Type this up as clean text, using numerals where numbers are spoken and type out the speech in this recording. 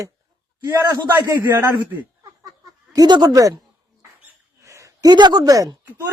কি আরে সুদাইতেছি এটার ভিতরে। কি দিয়ে করবেন? কি দিয়ে করবেন? তোর।